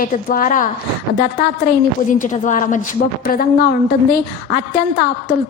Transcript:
ద్వారా దత్తాత్రేయుని పూజించటం ద్వారా మరి శుభప్రదంగా ఉంటుంది. అత్యంత ఆప్తులతో.